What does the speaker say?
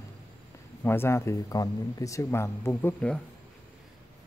Ngoài ra thì còn những cái chiếc bàn vuông vức nữa.